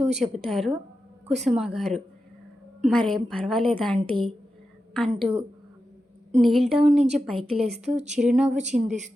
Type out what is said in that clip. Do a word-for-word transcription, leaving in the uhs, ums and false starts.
చెబుతారు కుసుమ గారు. మరేం పర్వాలేదా ఆంటీ అంటూ నీల్ డౌన్ నుంచి పైకి లేస్తూ చిరునవ్వు చిందిస్తూ.